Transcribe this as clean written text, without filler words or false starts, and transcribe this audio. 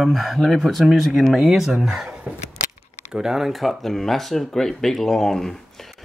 Let me put some music in my ears and go down and cut the massive, great big lawn.